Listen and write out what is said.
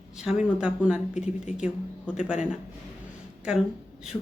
স্বামীর মতো আপন আর পৃথিবীতে কেউ হতে পারে না। কারণ।